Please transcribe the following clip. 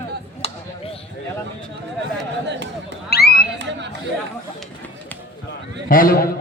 Hello.